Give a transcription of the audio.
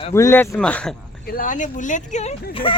બુલેટમાં. એટલે આને બુલેટ કહેવાય?